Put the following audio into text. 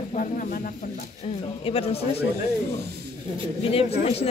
एबार नोंसोर बिनि बिथिं थांसै।